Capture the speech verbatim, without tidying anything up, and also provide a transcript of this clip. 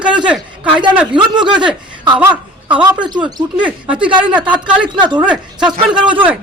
કર્યો છે, કાયદાના વિરોધમાં ગયો છે. આવા આવા આપણે ચૂ- ચૂંટણી અધિકારીને તાત્કાલિકના ધોરણે સસ્પેન્ડ કરવો જોઈએ.